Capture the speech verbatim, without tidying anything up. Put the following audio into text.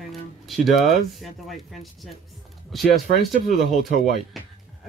Right now. She does? She got the white French tips. She has French tips or the whole toe white?